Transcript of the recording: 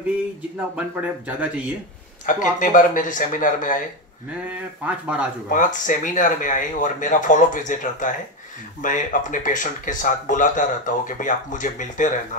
अभी जितना बन पड़े ज़्यादा चाहिए। आप कितने बार मेरे सेमिनार में आए? मैं 5 बार आ चुका हूँ। 5 सेमिनार में आए और मेरा follow up visit रहता है। मैं अपने पेशेंट के साथ बुलाता रहता हूँ कि भाई आप मुझे मिलते रहना।